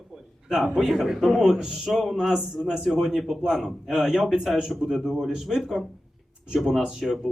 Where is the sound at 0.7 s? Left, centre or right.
Centre.